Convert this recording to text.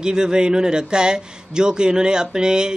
Give away इन्होंने रखा है, जो कि इन्होंने अपने।